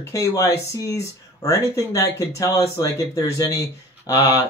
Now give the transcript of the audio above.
KYCs or anything that could tell us like if there's any